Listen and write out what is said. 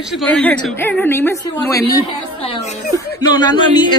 And her name is Noemi. No, not Noemi.